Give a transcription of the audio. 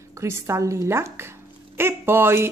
Crystal Lilac, e poi